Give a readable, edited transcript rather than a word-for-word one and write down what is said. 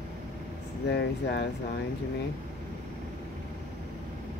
It's very satisfying to me.